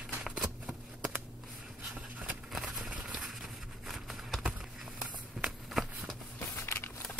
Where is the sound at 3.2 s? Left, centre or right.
Centre.